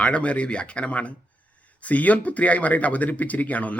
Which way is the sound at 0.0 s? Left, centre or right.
Left.